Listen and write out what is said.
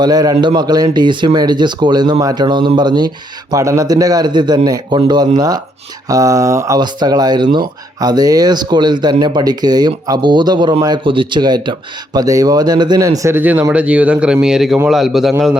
അതുപോലെ രണ്ട് മക്കളെയും TC മേടിച്ച് സ്കൂളിൽ നിന്ന് മാറ്റണമെന്നും പറഞ്ഞ് പഠനത്തിന്റെ കാര്യത്തിൽ തന്നെ കൊണ്ടുവന്ന അവസ്ഥകളായിരുന്നു. അതേ സ്കൂളിൽ തന്നെ പഠിക്കുകയും അഭൂതപൂർവമായ കുതിച്ചുകയറ്റം. അപ്പോൾ ദൈവവചനത്തിനനുസരിച്ച് നമ്മുടെ ജീവിതം ക്രമീകരിക്കുമ്പോൾ അത്ഭുതങ്ങൾ.